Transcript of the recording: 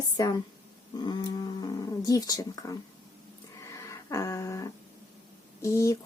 Дівчинка. І